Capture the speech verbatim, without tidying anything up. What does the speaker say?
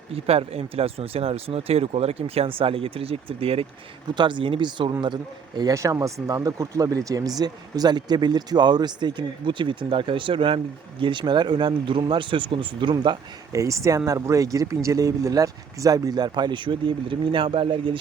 Hiper enflasyon senaryosunu teorik olarak imkansız hale getirecektir diyerek bu tarz yeni bir sorunların e, yaşanmasından da kurtulabileceğimizi özellikle belirtiyor. Aura Stake'in bu tweetinde arkadaşlar önemli gelişmeler, önemli durumlar söz konusu durumda. E, isteyenler buraya girip inceleyebilirler. Güzel bilgiler paylaşıyor diyebilirim. Yine haberler gelişmeler.